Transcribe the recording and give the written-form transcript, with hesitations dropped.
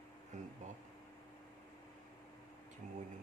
Unbox ជាមួយនឹង